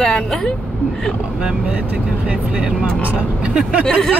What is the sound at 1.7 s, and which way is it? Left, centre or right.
Speech, right.